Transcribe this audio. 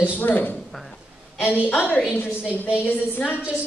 This room. And the other interesting thing is it's not just